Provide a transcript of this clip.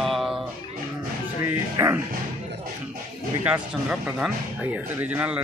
Shri Bikash Chandra Pradhan, regional.